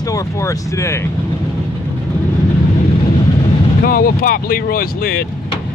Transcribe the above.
Store for us today. Come on, we'll pop Leroy's lid.